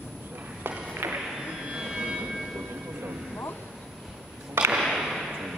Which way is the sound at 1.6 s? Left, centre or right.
Centre.